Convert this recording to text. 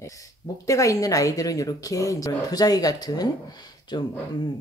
목대가 있는 아이들은 이렇게 도자기 같은 좀.